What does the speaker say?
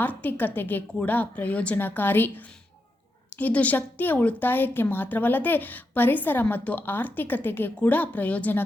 ಆರ್ಥಿಕತೆಗೆ ಕೂಡ ಪ್ರಯೋಜನಕಾರಿ. ಇದು ಶಕ್ತಿಯ ಉಳಿತಾಯಕ್ಕೆ ಮಾತ್ರವಲ್ಲದೆ ಪರಿಸರ ಮತ್ತು ಆರ್ಥಿಕತೆಗೆ ಕೂಡ ಪ್ರಯೋಜನ.